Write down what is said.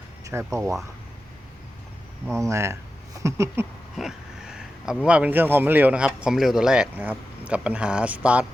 ใช่เปล่าวะ มองไง เอาเป็นว่าเป็นเครื่อง common rail นะครับ common rail ตัวแรกนะครับ กับปัญหา start